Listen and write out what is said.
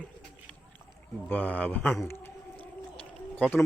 বাবা, কত।